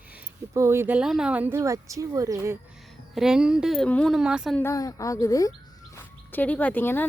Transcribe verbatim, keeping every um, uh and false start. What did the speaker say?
இப்போது இதெல்லாம் நான் வந்து வச்சு ஒரு ரெண்டு மூணு மாதம்தான் ஆகுது. செடி பார்த்திங்கன்னா.